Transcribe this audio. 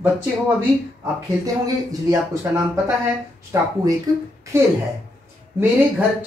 बच्चे हो अभी, आप खेलते होंगे इसलिए आपको इसका नाम पता है। स्टापू एक खेल है। मेरे घर।